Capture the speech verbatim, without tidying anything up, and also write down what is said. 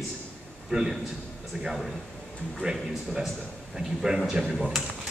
Brilliant as a gallery and great news for Leicester. Thank you very much, everybody.